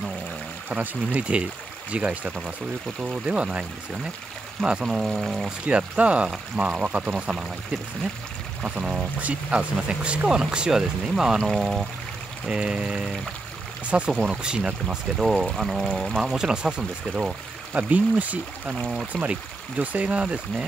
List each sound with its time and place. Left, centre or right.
0.7 s speech: centre
5.7 s speech: centre
8.6 s speech: centre
11.4 s speech: centre
12.4 s speech: centre
19.1 s speech: centre
19.8 s speech: centre